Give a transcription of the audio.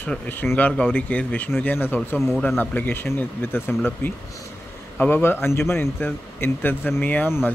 Shringar Gauri case, Vishnu Jain has also moved an application with a similar plea. However, Anjuman Intezamia